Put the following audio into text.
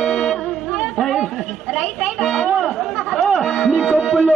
Right right. నీ కొప్పులో.